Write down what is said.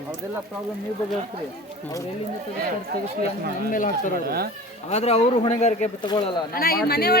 ಅವ್ರದೆಲ್ಲ problem ನೀವು ಬಗೆಹರಿಸ್ರಿ. ಅವ್ರು ಎಲ್ಲಿಂದ ತೆಗಿಸ್ತಾರೆ ತೆಗಿಸ್ಲಿ ಅಂತ ನಮ್ಮ ಮೇಲೆ ಹಾಕ್ತಾರೆ ಅವ್ರು. ಆದ್ರೆ ಅವರು ಹೊಣೆಗಾರಿಕೆ ತಗೊಳ್ಳಲ್ಲ. ನಾವು ಮಾಡ್ತೀವಿ.